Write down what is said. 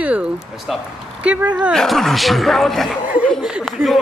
Stop. Give her a hug.